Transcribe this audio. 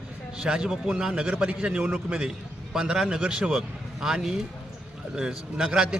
शहाजी बापूंना नगरपालिकेच्या निवडणुकीमध्ये 15 नगरसेवक आणि नगराध्यक्ष.